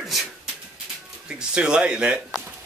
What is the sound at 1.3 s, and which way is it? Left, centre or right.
Speech, centre.